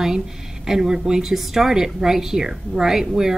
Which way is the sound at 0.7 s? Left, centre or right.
Centre.